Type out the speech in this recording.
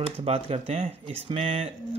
बात करते हैं इसमें।